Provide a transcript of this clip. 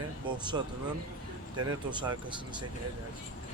Bozcaada'nın Denetos arkasını çekeceğiz.